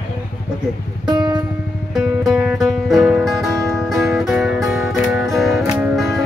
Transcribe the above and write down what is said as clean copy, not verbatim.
Oke.